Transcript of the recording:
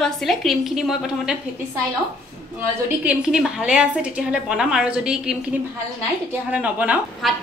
আছিলে ক্ৰীমখিনি মই প্ৰথমতে ফেটি চাই লওঁ। যদি ক্ৰীমখিনি ভালে আছে তেতিয়াহ'লে বনাম, আৰু যদি ক্ৰীমখিনি ভাল নাই তেতিয়াহ'লে নবনাওঁ। ভাত।